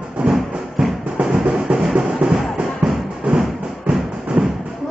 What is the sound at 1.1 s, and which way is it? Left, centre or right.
Music, right.